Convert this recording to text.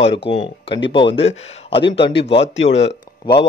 இருக்கும் கண்டிப்பாக வந்து. அதையும் தாண்டி வாத்தியோட வா.